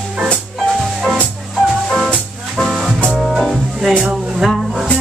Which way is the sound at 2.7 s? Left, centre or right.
Centre.